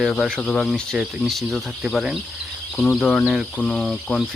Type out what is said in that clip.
ব্যাপারে শতভাগ নিশ্চিন্ত থাকতে পারেন। কোনো ধরনের কোনো।